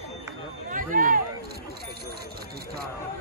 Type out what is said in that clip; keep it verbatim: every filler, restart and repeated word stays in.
Yep, they're bringing a big pile.